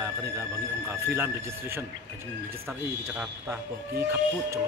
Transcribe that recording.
Kane ka ba ngi ong ka free land registration, ka jing register ïa ki jaka puta hapoh ki khappud jong ka